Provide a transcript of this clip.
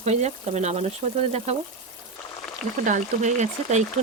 হয়ে যাক, তবে নামানোর সময় তোমাদের দেখাবো। দেখো ডাল তো হয়ে গেছে, তাই একটু।